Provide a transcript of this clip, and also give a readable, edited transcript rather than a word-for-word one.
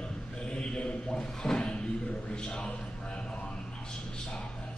At any given point in time, you could have reached out and grabbed on and possibly stopped that.